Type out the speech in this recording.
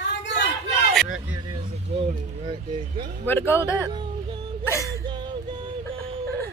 Right there, there's the goal. Right there. Go, Where the gold at? Go, go, go, go, go, go.